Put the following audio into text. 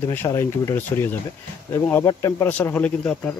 সারা ইনকিউবেটরে ছড়িয়ে যাবে। এবং ওভার টেম্পারেচার হলে কিন্তু আপনার